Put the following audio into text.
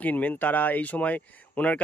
কিনবেন তারা এই সময় ওনার।